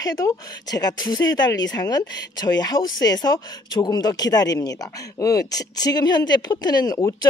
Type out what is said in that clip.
해도 제가 두세 달 이상은 저희 하우스에서 조금 더 기다립니다. 지금 현재 포트는 5.